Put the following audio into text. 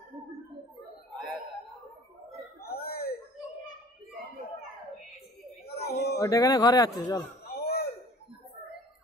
ওই ডেকে ঘরে যাচ্ছে, চল।